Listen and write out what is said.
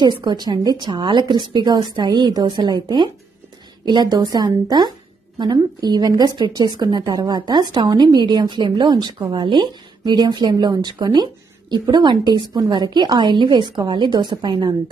చేసుకోవచ్చండి. చాలా క్రిస్పీగా వస్తాయి ఈ దోశలు అయితే. ఇలా దోశ అంతా మనం ఈవెన్గా స్ప్రెడ్ చేసుకున్న తర్వాత స్టవ్ని మీడియం ఫ్లేమ్లో ఉంచుకోవాలి. మీడియం ఫ్లేమ్లో ఉంచుకొని ఇప్పుడు 1 టీ స్పూన్ వరకు ఆయిల్ని వేసుకోవాలి దోశ పైన అంతా.